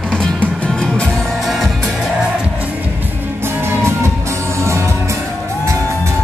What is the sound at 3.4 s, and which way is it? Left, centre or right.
Music, right.